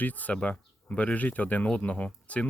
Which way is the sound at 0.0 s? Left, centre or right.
Left.